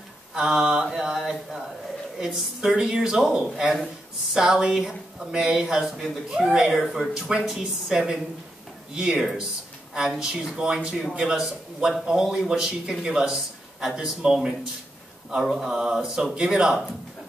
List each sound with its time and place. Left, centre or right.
0.3 s a man's voice: centre